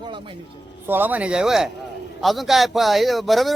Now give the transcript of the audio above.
16 महिन्याचे आहे होय. अजून काय हे बरोबर.